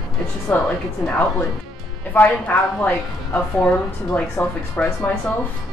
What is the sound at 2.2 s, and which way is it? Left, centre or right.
Speech, centre.